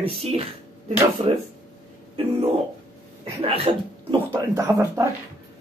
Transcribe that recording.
السيخ لنفرض انه إحنا أخذت نقطة انت حضرتك.